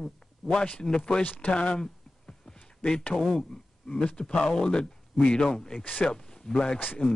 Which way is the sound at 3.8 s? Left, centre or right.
Left.